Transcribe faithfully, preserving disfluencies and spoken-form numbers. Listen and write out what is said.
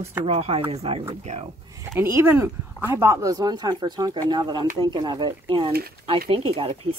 To rawhide as I would go. And even I bought those one time for Tonka, now that I'm thinking of it, and I think he got a piece.